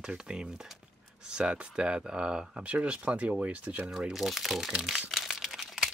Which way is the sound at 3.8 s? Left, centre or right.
Centre.